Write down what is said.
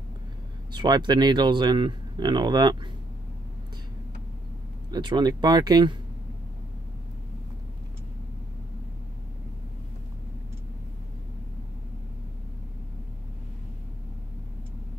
Swipe the needles and all that. Electronic parking.